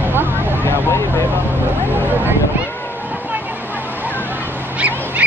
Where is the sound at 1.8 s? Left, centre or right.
Right.